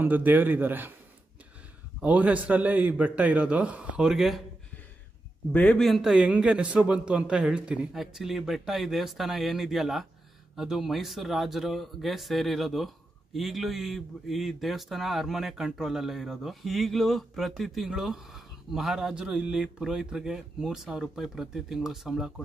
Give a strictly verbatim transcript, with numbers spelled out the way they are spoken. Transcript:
ಒಂದು ದೇವರಿದ್ದಾರೆ, ಅವ್ರ ಹೆಸರಲ್ಲೇ ಈ ಬೆಟ್ಟ ಇರೋದು. ಅವ್ರಿಗೆ ಬೇಬಿ ಅಂತ ಹೆಂಗೆ ಹೆಸರು ಬಂತು ಅಂತ ಹೇಳ್ತೀನಿ. ಆ್ಯಕ್ಚುಲಿ ಬೆಟ್ಟ, ಈ ದೇವಸ್ಥಾನ ಏನಿದೆಯಲ್ಲ ಅದು ಮೈಸೂರು ರಾಜರಿಗೆ ಸೇರಿರೋದು. ಈಗಲೂ ಈ ಈ ದೇವಸ್ಥಾನ ಅರಮನೆ ಕಂಟ್ರೋಲಲ್ಲೇ ಇರೋದು. ಈಗಲೂ ಪ್ರತಿ ತಿಂಗಳು ಮಹಾರಾಜರು ಇಲ್ಲಿ ಪುರೋಹಿತರಿಗೆ ಮೂರು ಸಾವಿರ ರೂಪಾಯಿ ಪ್ರತಿ ತಿಂಗಳು ಸಂಬಳ ಕೊಡ್ತಾರೆ.